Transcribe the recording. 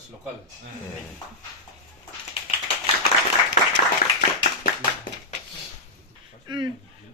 Local.